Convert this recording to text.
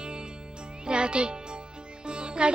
Radhe.